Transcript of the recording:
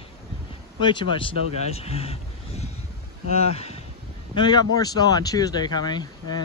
Way too much snow, guys. And we got more snow on Tuesday coming.